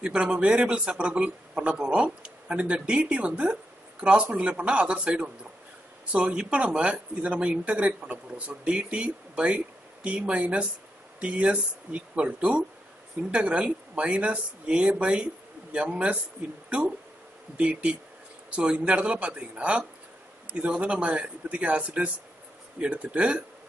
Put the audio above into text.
இப்போ நம்ம variable separable பண்ண போகிறோம். அண்ட் இந்த dt வந்து கிராஸ் மல்டிப்ளை பண்ணால் அதர் சைடு வந்துடும். ஸோ இப்போ நம்ம இதை நம்ம இன்டகிரேட் பண்ண போகிறோம். So dt by t minus ts equal to integral minus a by ms into dt. So இந்த இடத்துல பார்த்தீங்கன்னா இதை வந்து நம்ம இப்போதைக்கு as it is எடுத்துட்டு.